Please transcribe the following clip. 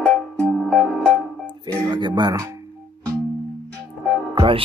Favor Kebaro. Crush.